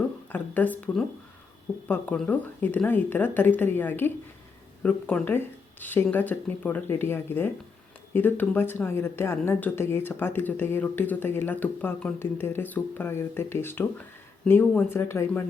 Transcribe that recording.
ಅರ್ಧ ಸ್ಪೂನು ಉಪ್ಪು ಹಾಕ್ಕೊಂಡು ಇದನ್ನು ಈ ಥರ ತರಿ ತರಿಯಾಗಿ ರುಬ್ಕೊಂಡ್ರೆ ಶೇಂಗಾ ಚಟ್ನಿ ಪೌಡರ್ ರೆಡಿಯಾಗಿದೆ. ಇದು ತುಂಬ ಚೆನ್ನಾಗಿರುತ್ತೆ. ಅನ್ನದ ಜೊತೆಗೆ, ಚಪಾತಿ ಜೊತೆಗೆ, ರೊಟ್ಟಿ ಜೊತೆಗೆಲ್ಲ ತುಪ್ಪ ಹಾಕ್ಕೊಂಡು ತಿಂತಿದ್ರೆ ಸೂಪರಾಗಿರುತ್ತೆ ಟೇಸ್ಟು. ನೀವು ಒಂದ್ಸಲ ಟ್ರೈ ಮಾಡಿ.